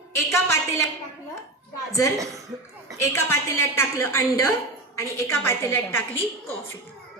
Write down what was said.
एका पातेल्यात टाकलं गाजर, एका पातेल्यात टाकलं अंड आणि एका पातेल्यात टाकली कॉफी.